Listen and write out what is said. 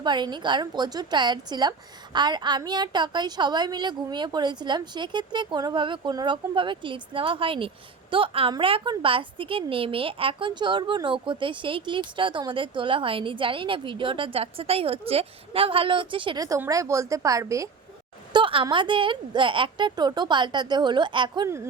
পারিনি, কারণ প্রচুর টায়ার্ড ছিলাম। আর আমি আর টাকাই সবাই মিলে ঘুমিয়ে পড়েছিলাম, সেক্ষেত্রে কোনোভাবে কোনো রকমভাবে ক্লিপস নেওয়া হয়নি। তো আমরা এখন বাস থেকে নেমে এখন চড়বো নৌকোতে, সেই ক্লিপসটাও তোমাদের তোলা হয়নি। জানি না ভিডিওটা যাচ্ছে তাই হচ্ছে না ভালো হচ্ছে, সেটা তোমরাই বলতে পারবে। তো আমাদের একটা টোটো পাল্টাতে হলো। এখন।